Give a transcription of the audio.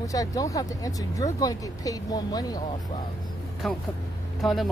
Which I don't have to answer. You're going to get paid more money off of. Come.